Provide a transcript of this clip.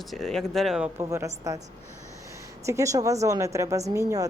Як дерева повиростати. Тільки що вазони треба змінювати.